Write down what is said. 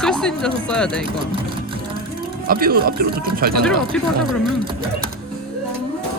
쓸 수 있는 데서 써야 돼, 이건. 앞뒤로도 좀 잘 되나? 앞뒤로 하자, 그러면.